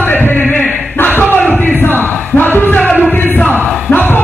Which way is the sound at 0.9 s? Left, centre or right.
Left.